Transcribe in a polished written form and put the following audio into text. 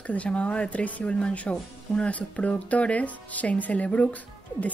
Que se llamaba The Tracey Ullman Show. Uno de sus productores, James L. Brooks,